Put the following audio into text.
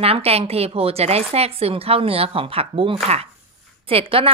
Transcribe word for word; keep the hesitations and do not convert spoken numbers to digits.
น้ำแกงเทโพจะได้แทรกซึมเข้าเนื้อของผักบุ้งค่ะ เสร็จก็นำ